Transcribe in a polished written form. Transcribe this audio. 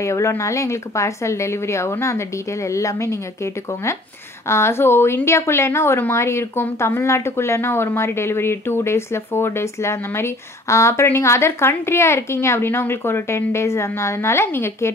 எவ்வளோ நாள் எங்களுக்கு பார்சல் டெலிவரி ஆகும்னு அந்த டீட்டெயில் எல்லாமே நீங்கள் கேட்டுக்கோங்க. ஸோ இந்தியாக்குள்ளேனா ஒரு மாதிரி இருக்கும், தமிழ்நாட்டுக்குள்ளேனா ஒரு மாதிரி டெலிவரி 2 டேஸில் 4 டேஸில் அந்த மாதிரி. அப்புறம் நீங்கள் அதர் கண்ட்ரியாக இருக்கீங்க அப்படின்னா உங்களுக்கு ஒரு 10 டேஸ் அந்த, அதனால நீங்கள் கேட்டு.